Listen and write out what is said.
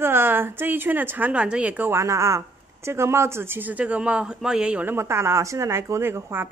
这一圈的长短针也钩完了啊。这个帽子其实这个帽檐有那么大了啊，现在来钩那个花。